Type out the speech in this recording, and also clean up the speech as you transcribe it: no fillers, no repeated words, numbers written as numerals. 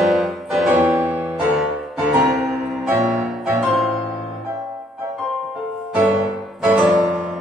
(no speech)